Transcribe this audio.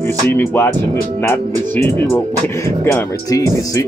You see me watching it, not the see me roll. Camera TV, see.